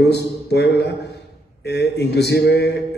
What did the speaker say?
Puebla, inclusive.